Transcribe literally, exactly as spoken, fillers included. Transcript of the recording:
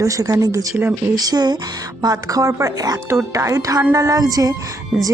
সেখানে গেছিলাম। এসে ভাত খাওয়ার পর এতটাই ঠান্ডা লাগছে যে।